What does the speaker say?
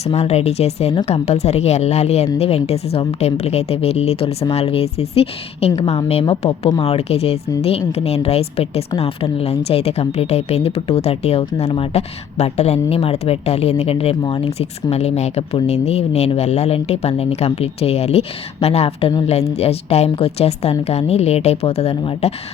తులసిమాల ready చేశాను. కంపల్సరీగా వెళ్ళాలి అంది. వెంకటేశ్వర స్వామి టెంపుల్కి అయితే వెళ్ళి తులసిమాల వేసేసి, ఇంక మా అమ్మ ఏమో పప్పు మామిడికాయ చేసింది. ఇంక నేను రైస్ పెట్టేసుకుని ఆఫ్టర్నూన్ లంచ్ అయితే కంప్లీట్ అయిపోయింది. ఇప్పుడు 2:30 అవుతుంది అనమాట. బట్టలన్నీ మడత పెట్టాలి, ఎందుకంటే రేపు మార్నింగ్ 6కి మళ్ళీ మేకప్ ఉండింది. నేను వెళ్ళాలంటే పనులన్నీ కంప్లీట్ చేయాలి. మళ్ళీ ఆఫ్టర్నూన్ లంచ్ టైంకి వచ్చేస్తాను, కానీ లేట్ అయిపోతుంది అనమాట.